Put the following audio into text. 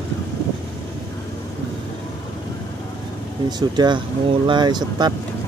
Ini sudah mulai start.